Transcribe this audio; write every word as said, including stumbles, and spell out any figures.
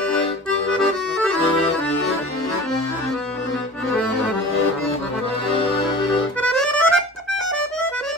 (no speech)